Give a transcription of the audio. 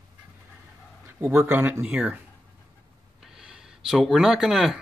We'll work on it in here. So we're not going to